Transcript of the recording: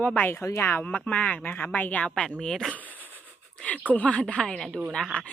ว่าใบเขายาวมากๆนะคะ ใบยาว 8 เมตร ก็ว่าได้นะดูนะคะ